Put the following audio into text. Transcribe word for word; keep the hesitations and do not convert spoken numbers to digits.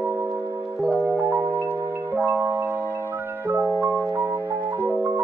(no speech)